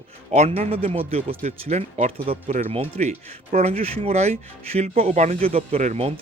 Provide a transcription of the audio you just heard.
অন্যান্যদের মধ্যে উপস্থিত ছিলেন অর্থ দপ্তরের মন্ত্রী প্রণজিৎ সিংহ রায়, শিল্প ও বাণিজ্য দপ্তরের মন্ত্রী।